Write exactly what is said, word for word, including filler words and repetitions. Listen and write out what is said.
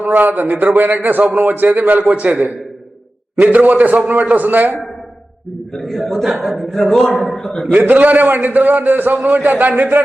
రాదు. నిద్రపోయినాకనే స్వప్నం వచ్చేది, మెలకు వచ్చేది. నిద్రపోతే స్వప్నం ఎట్లా వస్తుందా? నిద్రలో. నిద్రలోనే వాడు నిద్రలో స్వప్నం అంటే దాని నిద్ర.